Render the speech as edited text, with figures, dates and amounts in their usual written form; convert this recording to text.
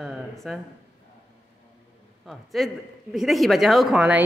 二三，哦，这彼个戏嘛真好看咧。